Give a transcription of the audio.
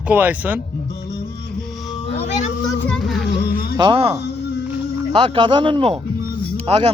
Kolaysın. O benim suçum. Ha. Ha, kadanın mı? Aga.